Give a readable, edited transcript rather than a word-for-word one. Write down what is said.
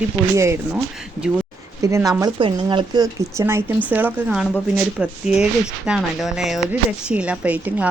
അടിപൊളിയായിരുന്നു ജ്യൂസ്. പിന്നെ നമ്മൾ പെണ്ണുങ്ങൾക്ക് കിച്ചൺ ഐറ്റംസുകളൊക്കെ കാണുമ്പോൾ പിന്നെ ഒരു പ്രത്യേക ഇഷ്ടമാണല്ലോ അല്ലേ? ഒരു രക്ഷയില്ല. പ്ലേറ്റും.